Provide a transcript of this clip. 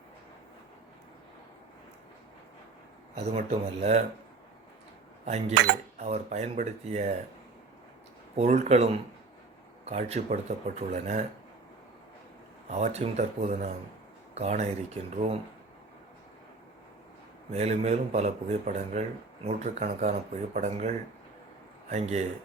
அது மட்டுமல்ல, அங்கே அவர் பயன்படுத்திய பொருட்களும் காட்சிப்படுத்தப்பட்டுள்ளன. அவற்றையும் தற்போது நாம் காண இருக்கின்றோம். மேலும் மேலும் பல புகைப்படங்கள், நூற்றுக்கணக்கான புகைப்படங்கள் அங்கே.